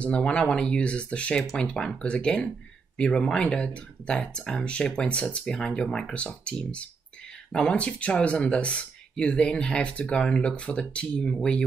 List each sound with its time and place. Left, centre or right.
0.0 s speech: centre